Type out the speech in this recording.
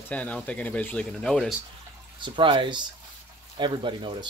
10. I don't think anybody's really going to notice. Surprise, everybody noticed.